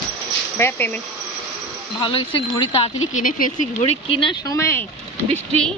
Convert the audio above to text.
ভাইয়া পেমেন্ট। ভালো হয়েছে, ঘড়ি তাড়াতাড়ি কিনে ফেলছি। ঘড়ি কেনার সময় বৃষ্টি।